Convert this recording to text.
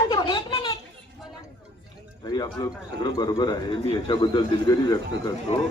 एक मिनिट. ताई, आपलं सगळं बरोबर आहे. मी याच्याबद्दल दिलगिरी व्यक्त करतो.